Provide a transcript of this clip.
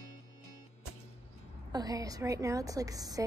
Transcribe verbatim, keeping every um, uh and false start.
Okay, so right now it's like six.